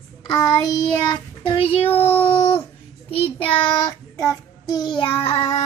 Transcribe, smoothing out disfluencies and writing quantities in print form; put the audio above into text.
Ayah tuyul tidak kasihan.